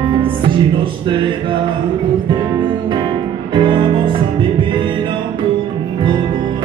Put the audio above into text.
Si nos deja, vamos a vivir a un mundo.